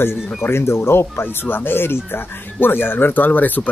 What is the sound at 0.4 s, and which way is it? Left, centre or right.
Speech, left.